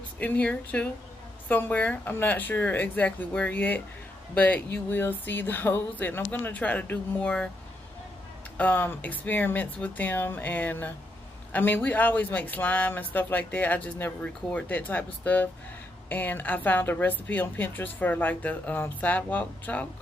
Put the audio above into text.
In here too, somewhere. I'm not sure exactly where yet, but you will see those. And I'm gonna try to do more experiments with them. And I mean, we always make slime and stuff like that. I just never record that type of stuff. And I found a recipe on Pinterest for like the sidewalk chalk.